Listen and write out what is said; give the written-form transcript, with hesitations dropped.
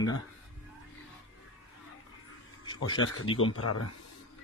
O cerca di comprare.